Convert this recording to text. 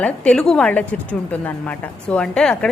తెలుగు వాళ్ళ చర్చ్ ఉంటుందన్నమాట. సో అంటే అక్కడ